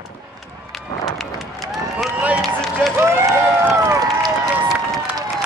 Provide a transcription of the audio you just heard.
But ladies and gentlemen, they have